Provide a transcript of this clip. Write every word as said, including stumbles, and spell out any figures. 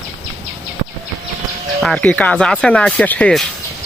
আর কি কাজ আছে না আজকে শেষ?